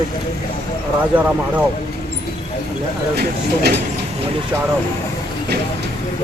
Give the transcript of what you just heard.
राजाराम आढाव आणि ॲडव्होकेट सौ मनीष आढाव.